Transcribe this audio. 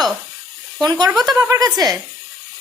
Phone করবো তো বাবার কাছে?